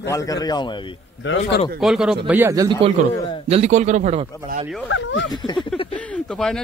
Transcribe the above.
Call कर रहा हूँ मैं अभी। कॉल करो, कॉल करो भैया, जल्दी कॉल करो, जल्दी कॉल करो फटाफट। बढ़ा लियो। तो फाइनल।